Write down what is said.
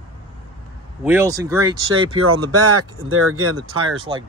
Wheels in great shape here on the back. And there again, the tires like